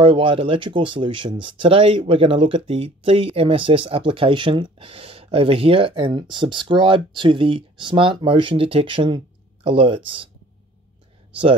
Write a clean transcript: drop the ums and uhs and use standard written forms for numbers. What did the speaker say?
ProWired Electrical Solutions. Today we're going to look at the DMSS application over here and subscribe to the smart motion detection alerts. So